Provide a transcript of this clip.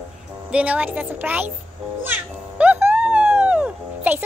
Do you know what is a surprise? Yeah. Woohoo! Say.